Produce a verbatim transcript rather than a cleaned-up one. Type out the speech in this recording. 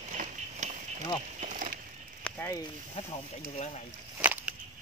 Đúng không? Cái hết hồn chạy ngược lại này.